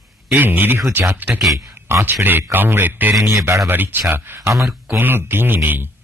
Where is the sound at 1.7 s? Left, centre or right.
Right.